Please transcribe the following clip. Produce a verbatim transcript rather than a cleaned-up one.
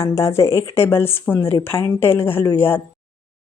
अंदाजे एक tablespoon refined तेल घालूयात.